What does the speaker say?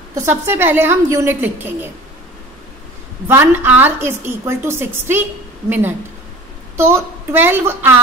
तो सबसे पहले हम यूनिट लिखेंगे। 1 hour is equal to 60 minute. तो 12 आवर।